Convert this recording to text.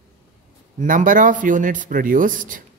Number of units produced.